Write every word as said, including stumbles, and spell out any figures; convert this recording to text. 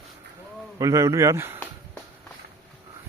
উঠবি আর।